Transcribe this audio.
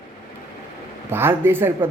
భారతదేశానికి.